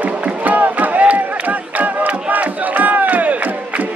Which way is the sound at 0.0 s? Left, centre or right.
Right.